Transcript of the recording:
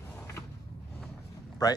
Right?